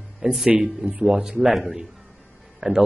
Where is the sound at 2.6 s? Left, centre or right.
Centre.